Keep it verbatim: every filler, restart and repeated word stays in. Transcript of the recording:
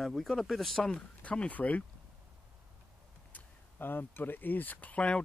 Uh, we've got a bit of sun coming through, um, but it is cloudy.